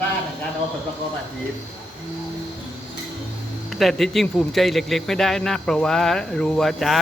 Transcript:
ในการเอาไปประกอบอาชีพ แต่ที่จริงภูมิใจเล็กๆไม่ได้นะ เพราะว่ารู้ว่าจา